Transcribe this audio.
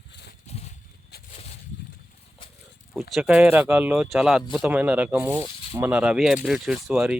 పుచ్చకాయ రకాల్లో చాలా అద్భుతమైన రకము మన రవి హైబ్రిడ్ సీడ్స్ వారి.